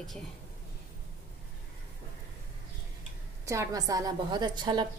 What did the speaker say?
देखिए चाट मसाला बहुत अच्छा लगता।